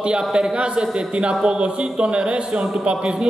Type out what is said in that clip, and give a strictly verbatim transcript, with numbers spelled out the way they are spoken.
Ότι απεργάζεται την αποδοχή των αιρέσεων του παπισμού.